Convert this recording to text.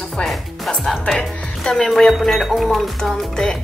Fue bastante. También voy a poner un montón de